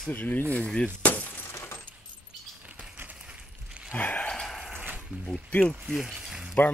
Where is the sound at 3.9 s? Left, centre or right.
Left.